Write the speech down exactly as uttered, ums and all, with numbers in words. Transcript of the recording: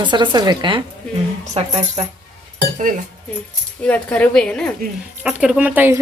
ರಸ ರಸ ಬೇಕಾ? ಹ್ಞೂ, ಸಾಕ ಇಷ್ಟ ಅದಿಲ್ಲ. ಹ್ಞೂ, ಈಗ ಅದು ಕರಿಬೇನು? ಅದು ಕರ್ಕೊ ಮತ್ತೆ.